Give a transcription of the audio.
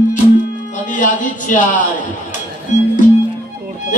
कदी आगी चार।